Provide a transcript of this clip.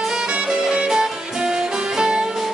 (no speech)